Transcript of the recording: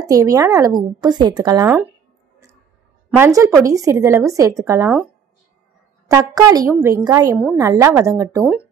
தேவையான அளவு உப்பு சேர்த்துக்கலாம். மஞ்சள் பொடி சிறிதளவு சேர்த்துக்கலாம். தக்காளியும் வெங்காயமும் நல்லா வதங்கட்டும்.